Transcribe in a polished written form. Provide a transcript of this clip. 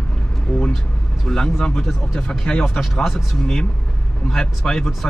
Und so langsam wird jetzt auch der Verkehr hier auf der Straße zunehmen. Um 1:30 wird es dann